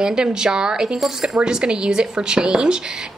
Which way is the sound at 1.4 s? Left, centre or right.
Right.